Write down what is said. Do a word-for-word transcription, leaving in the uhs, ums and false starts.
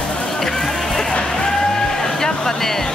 やっぱね。